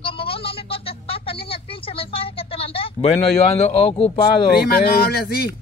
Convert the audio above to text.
Como vos no me contestás también el pinche mensaje que te mandé. Bueno, yo ando ocupado, ¿ok? Prima, no hable así.